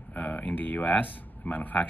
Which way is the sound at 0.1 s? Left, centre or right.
Left.